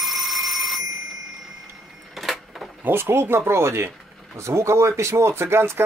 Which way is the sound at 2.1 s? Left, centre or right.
Centre.